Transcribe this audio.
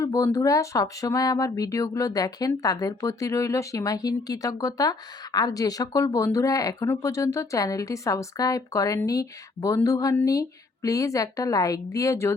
বন্ধুরা সবসময় আমার ভিডিওগুলো দেখেন, তাদের প্রতি রইল সীমাহীন কৃতজ্ঞতা। আর যে সকল বন্ধুরা এখনও পর্যন্ত চ্যানেলটি সাবস্ক্রাইব করেননি, বন্ধু হননি, প্লিজ একটা লাইক দিয়ে।